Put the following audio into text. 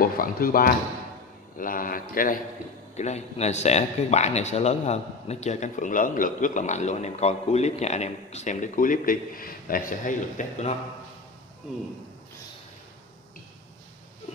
Bộ phận thứ ba là cái đây. Cái đây này sẽ, cái bảng này sẽ lớn hơn, nó chơi cánh phượng lớn, lực rất là mạnh luôn. Anh em coi cuối clip nha, anh em xem đến cuối clip đi, đây sẽ thấy lực test của nó.